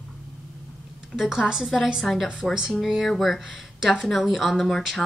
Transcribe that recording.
The classes that I signed up for senior year were definitely on the more